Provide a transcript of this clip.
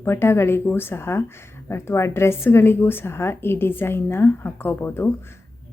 ದುಪಟ್ಟಗಳಿಗೂ ಸಹ ಅಥವಾ ಡ್ರೆಸ್ಗಳಿಗೂ ಸಹ ಈ ಡಿಸೈನ್ನ ಹಾಕ್ಕೋಬೋದು.